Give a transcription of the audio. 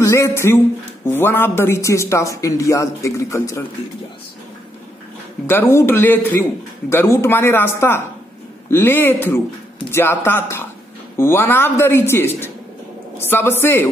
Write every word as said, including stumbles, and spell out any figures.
Lay through one of the richest of India's agricultural areas. The route lay through, the route माने रास्ता, ले through जाता था, one of the richest सबसे।